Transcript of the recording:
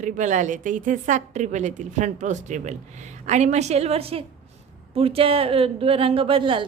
Triple आले तर इथे 7 ट्रिपल येतील, front post triple. आणि मग शेलवर शेल, पुढच्या रंग बदलाल.